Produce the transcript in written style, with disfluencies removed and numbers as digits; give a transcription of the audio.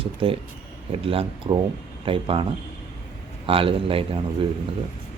Head lamp Chrome ടൈപ്പാണ്. Halogen ലൈറ്റാണ് ഉപയോഗിക്കുന്നത്.